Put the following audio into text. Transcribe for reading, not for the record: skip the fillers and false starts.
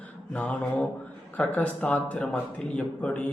நானோ கிரகஸ்தாசிரமத்தில் எப்படி